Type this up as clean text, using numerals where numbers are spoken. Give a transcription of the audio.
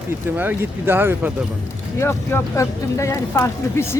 İhtimal git bir daha öp adamı. Yok yok, öptüm de yani farklı bir şey.